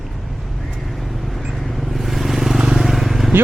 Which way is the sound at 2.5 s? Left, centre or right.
Centre.